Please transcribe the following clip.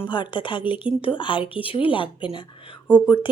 ভর্তা থাকলে কিন্তু আর কিছুই লাগবে না। ওপর।